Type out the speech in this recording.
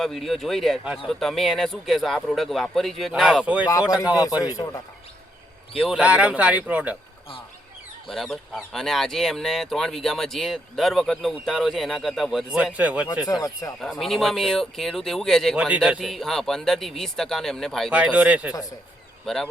Video જોઈ રહ્યા છે, તો તમે એને શું કહેશો, આ પ્રોડક્ટ વાપરવી જોઈએ કે ના વાપરવી? 100% વાપરવી જોઈએ. 100%. સારામાં કેવું લાગ્યું તમને? સારી પ્રોડક્ટ. હા. બરાબર. અને આજે એમને 3 વીઘામાં જે દર વખતનો ઉતારો છે એના કરતા વધશે? વધશે, વધશે સાહેબ. વધશે, વધશે. મિનિમમ એ ખેડૂત એવું કહે છે કે વધી 15થી 20 ટકાનો એમને ફાયદો થશે. ફાયદો રહેશે સાહેબ. થશે. બરાબર.